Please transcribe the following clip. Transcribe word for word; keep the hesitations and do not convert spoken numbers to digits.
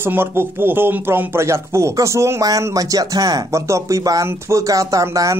សមុទ្រខ្ពស់ខ្ពស់ សូមប្រុងប្រយ័ត្នខ្ពស់។ ក្រសួងបានបញ្ជាក់ថា បន្ទាប់ពីបានធ្វើការតាមដាន